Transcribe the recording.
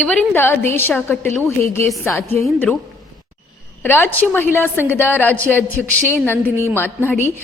ಇವರಿಂದ ದೇಶ ಕಟ್ಟಲು ಹೇಗೆ ಸಾಧ್ಯ ಎಂದರು. ರಾಜ್ಯ ಮಹಿಳಾ ಸಂಘದ ರಾಜ್ಯಾಧ್ಯಕ್ಷೆ ನಂದಿನಿ ಮಾತನಾಡಿ,